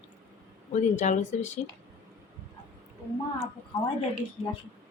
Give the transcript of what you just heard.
ওই দিন জাল হয়েছে বেশি। ওমা, আপু খাওয়াই দেয় দেখি, আসো।